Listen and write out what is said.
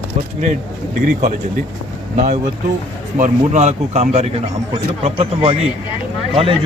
First grade degree ಕಾಲೇಜಲ್ಲಿ ನಾವಿವತ್ತು ಸುಮಾರು ಮೂರ್ನಾಲ್ಕು ಕಾಮಗಾರಿಗಳನ್ನ ಹಮ್ಮಿಕೊಂಡಿದ್ದು. ಪ್ರಪ್ರಥಮವಾಗಿ ಕಾಲೇಜು.